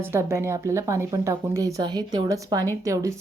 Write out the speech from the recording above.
डब्याने आपल्याला पाणी पण टाकून घ्यायचं आहे. तेवढंच पाणी तेवढीच.